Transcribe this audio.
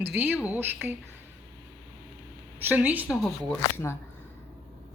2 ложки пшеничного борошна.